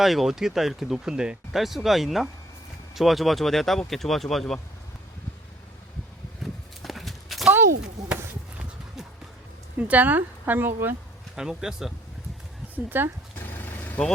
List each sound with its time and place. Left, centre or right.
0.0 s speech: centre
6.4 s horse: centre
9.7 s speech: right
11.3 s speech: centre
12.7 s speech: right
13.5 s vehicle: left